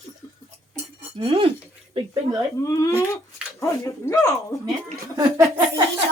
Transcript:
ปิ้งๆเลย แม่ สี